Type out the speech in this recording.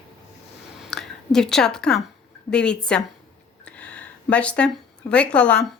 Дівчатка, дивіться, бачите, виклала.